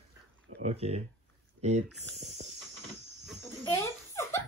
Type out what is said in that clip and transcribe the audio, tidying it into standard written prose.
Okay. It's. It's.